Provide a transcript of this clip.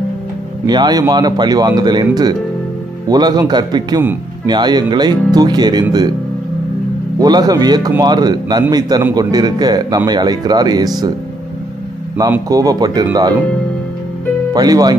நியாயமான பழி வாங்குதல் என்று உலகம் கற்பிக்கும் நியாயங்களை தூக்கி எறிந்து உலகம் வியக்குமாறு நன்மைத்தனம் கொண்டிருக்க நம்மை அழைக்கிறார் இயேசு. நாம் கோபப்பட்டிருந்தாலும் பழி வாங்கி